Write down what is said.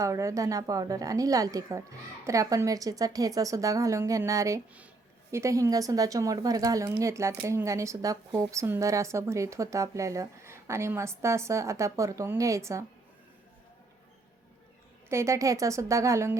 Powder, धना powder आणि लाल तिखट. तर आपण मिरचीचा ठेचासुद्धा घालून घेणार आहे. इथं हिंगसुद्धा चिमूटभर घालून घेतला तर हिंगानेसुद्धा खूप सुंदर असं भरीत होतं आपल्याला आणि मस्त असं आता परतून घ्यायचं. ते इथं ठेचासुद्धा घालून.